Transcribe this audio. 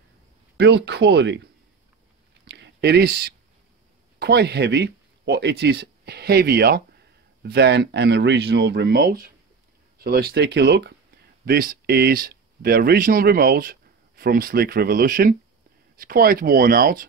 Build quality. It is quite heavy, or it is heavier than an original remote. So let's take a look. This is the original remote from SlickRevolution. It's quite worn out.